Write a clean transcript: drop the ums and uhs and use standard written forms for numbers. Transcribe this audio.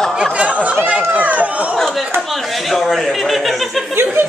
You gotta love my curl. Hold it. Come on, ready? She's already way ahead of the game. You can.